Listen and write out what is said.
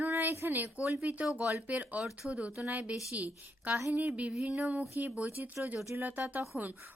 কেননা এখানে কল্পিত গল্পের অর্থ দ্যোতনায় বেশি, কাহিনীর বিভিন্নমুখী বৈচিত্র্য জটিলতা তখন।